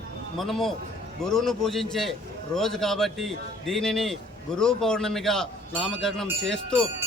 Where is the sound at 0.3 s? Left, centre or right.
Centre.